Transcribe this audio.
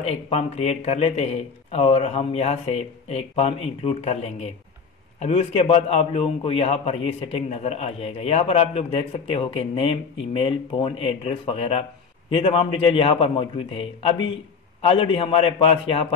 एक form create कर लेते हैं और हम यहाँ से एक फॉर्म इंक्लूड कर लेंगे। अभी उसके बाद आप लोगों को यहाँ पर ये सेटिंग नज़र आ जाएगा। यहाँ पर आप लोग देख सकते हो कि name, email, phone, address वगैरह ये तमाम डिटेल यहाँ पर मौजूद है। अभी ऑलरेडी हमारे पास यहाँ पर।